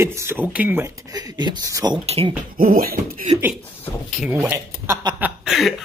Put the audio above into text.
It's soaking wet. It's soaking wet. It's soaking wet.